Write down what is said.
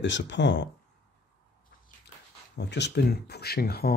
This apart. I've just been pushing hard.